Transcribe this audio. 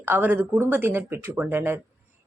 அவரது குடும்பத்தினர் பெற்றுக்கொண்டனர்.